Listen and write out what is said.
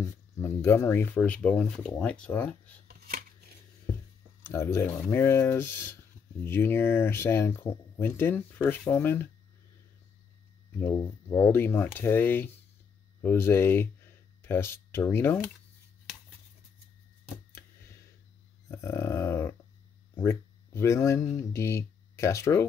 Montgomery, first Bowman for the White Sox. Alexander Ramirez, Junior San Quintin, first Bowman. Novaldi Marte, Jose Pastorino. Rick Vinland D. Castro,